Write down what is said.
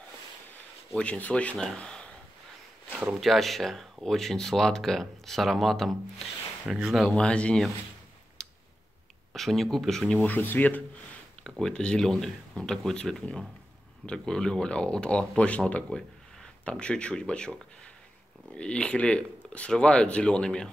Очень сочная, хрумтящая, очень сладкая, с ароматом. Я не знаю, в магазине что не купишь, у него что цвет какой-то зеленый. Вот такой цвет у него. Такой у Леголя. Вот, о, точно вот такой. Там чуть-чуть бочок. Их или срывают зелеными.